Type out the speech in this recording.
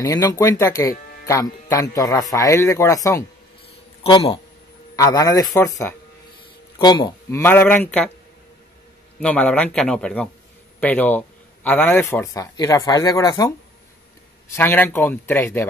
Teniendo en cuenta que tanto Rafael de Corazón como Adana de Forza como Malabranca, no, Malabranca no, perdón, pero Adana de Forza y Rafael de Corazón sangran con 3 de